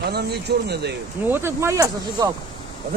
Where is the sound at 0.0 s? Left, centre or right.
Right.